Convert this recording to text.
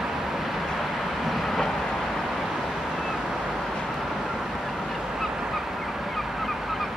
(no speech)